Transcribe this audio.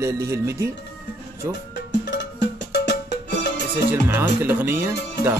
اللي هي ال MIDI. شوف يسجل معاك الأغنية داخل.